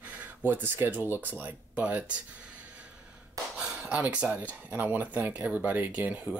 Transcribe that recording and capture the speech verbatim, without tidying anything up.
what the schedule looks like. But I'm excited, and I want to thank everybody again who